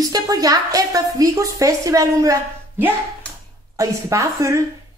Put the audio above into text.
Vi skal på jagt efter Viggos festivalhumør. Ja, og I skal bare følge.